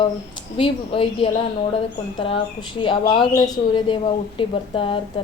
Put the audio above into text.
View ಇದೆಯಲ್ಲ, ನೋಡೋದಕ್ಕೆ ಒಂಥರ ಖುಷಿ. ಆವಾಗಲೇ ಸೂರ್ಯದೇವ ಹುಟ್ಟಿ ಬರ್ತಾ ಇರ್ತಾರೆ.